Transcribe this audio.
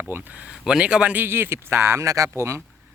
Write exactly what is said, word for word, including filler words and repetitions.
ผมวันนี้ก็วันที่ ยี่สิบสาม นะครับผม